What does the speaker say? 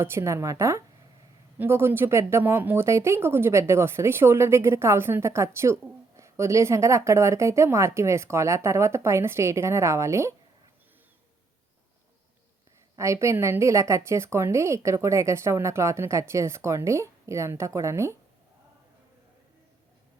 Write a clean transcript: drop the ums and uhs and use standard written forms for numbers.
వచ్చిందనమాట. ఇంకో కొంచెం పెద్ద మూత అయితే ఇంకో కొంచెం పెద్దగా వస్తుంది. షోల్డర్ దగ్గర కావాల్సినంత ఖర్చు వదిలేసాం కదా, అక్కడ వరకు అయితే మార్కింగ్ వేసుకోవాలి. ఆ తర్వాత పైన స్ట్రైట్గానే రావాలి. అయిపోయిందండి. ఇలా కట్ చేసుకోండి. ఇక్కడ కూడా ఎక్స్ట్రా ఉన్న క్లాత్ని కట్ చేసుకోండి ఇదంతా కూడాని.